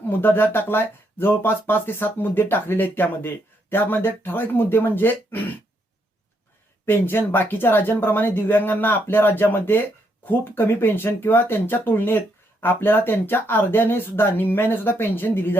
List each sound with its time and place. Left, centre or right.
0.1 s speech: left
6.8 s speech: left